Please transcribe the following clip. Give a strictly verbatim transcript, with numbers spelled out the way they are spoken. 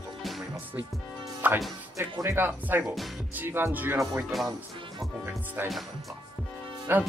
と思います。はい。はい。で、これが最後、一番重要なポイントなんですけど、まあ、今回伝えたかった。なん